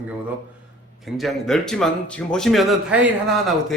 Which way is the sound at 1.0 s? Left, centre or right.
Centre.